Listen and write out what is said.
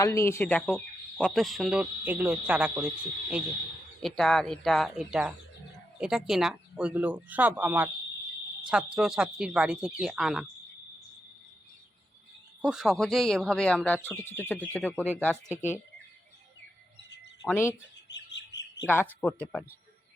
নিয়ে এসে দেখো কত সুন্দর এগুলো চারা করেছি। এই যে এটা আর এটা এটা এটা কেনা, ওইগুলো সব আমার ছাত্র ছাত্রীর বাড়ি থেকে আনা। খুব সহজেই এভাবে আমরা ছোটো ছোটো ছোটো ছোটো করে গাছ থেকে অনেক গাছ করতে পারি।